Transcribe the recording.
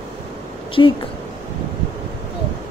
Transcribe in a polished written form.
Cheek.